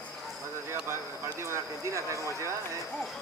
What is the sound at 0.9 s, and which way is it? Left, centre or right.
Speech, right.